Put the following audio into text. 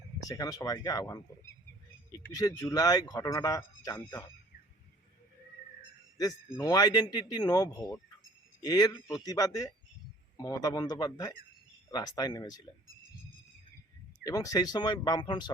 সেখানে সবাইকে আহ্বান করব। 21শে জুলাই ঘটনাটা জানতে হবে যে no identity no vote এর প্রতিবাদে মমতা বন্দ্যোপাধ্যায় রাস্তায় নেমেছিলেন এবং সেই সময় বামফ্রন্ট।